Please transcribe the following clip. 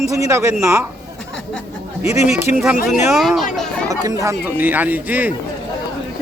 삼순이라고 했나? 이름이 김삼순이요? 아, 김삼순이 아니지?